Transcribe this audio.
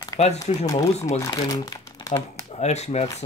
Falls ich durch nochmal husten muss, ich hab Halsschmerzen.